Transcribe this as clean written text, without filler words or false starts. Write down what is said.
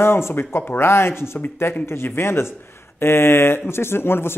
Sobre copywriting, sobre técnicas de vendas. Não sei se onde você